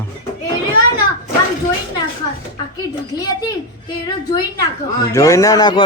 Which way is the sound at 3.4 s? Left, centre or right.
Centre.